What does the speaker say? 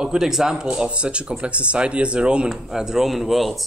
A good example of such a complex society is the Roman world.